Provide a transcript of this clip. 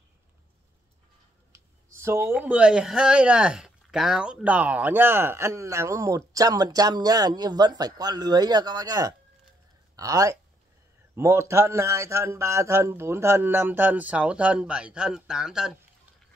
Số 12 này, cáo đỏ nhá, ăn nắng 100% nhá, nhưng vẫn phải qua lưới nha các bác nhá. Đấy. Một thân, hai thân, ba thân, bốn thân, năm thân, sáu thân, bảy thân, tám thân.